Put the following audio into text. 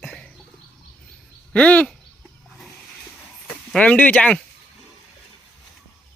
ทำไมมันดื้อจัง